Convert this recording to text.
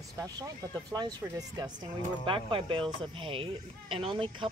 Special, but the flies were disgusting. We were back by bales of hay, and only